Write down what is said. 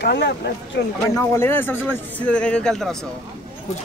खाना अपना चुन के। ना बोले ना सबसे सीधा गलत रहा। कुछ।